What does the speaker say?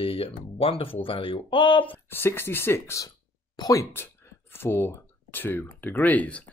The wonderful value of 66.42 degrees.